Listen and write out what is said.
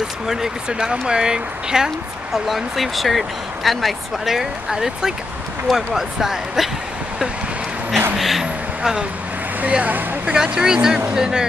This morning, so now I'm wearing pants, a long sleeve shirt, and my sweater, and it's like warm outside. But yeah, I forgot to reserve dinner.